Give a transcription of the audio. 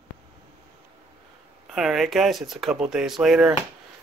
Alright guys, it's a couple days later.